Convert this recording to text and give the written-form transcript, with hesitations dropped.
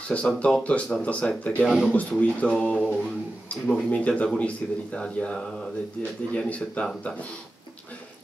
68 e 77, che hanno costruito i movimenti antagonisti dell'Italia degli anni 70.